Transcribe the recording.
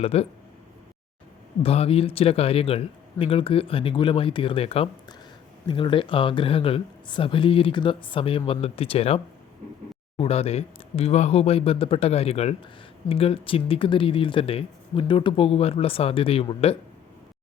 നല്ലത്. ഭാവിയിൽ ചില കാര്യങ്ങൾ നിങ്ങൾക്ക് അനുകൂലമായി തീർന്നേക്കാം. നിങ്ങളുടെ ആഗ്രഹങ്ങൾ സഫലീകരിക്കുന്ന സമയം വന്നെത്തിച്ചേരാം. കൂടാതെ വിവാഹവുമായി ബന്ധപ്പെട്ട കാര്യങ്ങൾ നിങ്ങൾ ചിന്തിക്കുന്ന രീതിയിൽ തന്നെ മുന്നോട്ട് പോകുവാനുള്ള സാധ്യതയുമുണ്ട്.